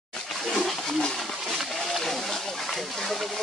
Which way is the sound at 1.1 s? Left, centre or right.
Centre.